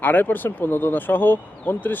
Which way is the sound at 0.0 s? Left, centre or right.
Left.